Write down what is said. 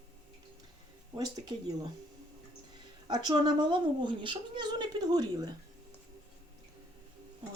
Ось таке діло. А чого на малому вогні? Щоб знизу не підгоріли.